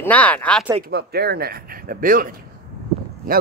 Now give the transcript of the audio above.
Night, I take them up there in the building. No.